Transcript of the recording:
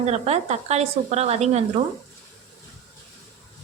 வதங்குறப்ப தக்காளி சூப்பராக வதங்கி வந்துடும்.